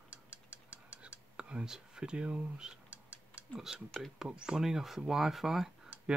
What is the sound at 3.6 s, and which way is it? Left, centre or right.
Speech, centre.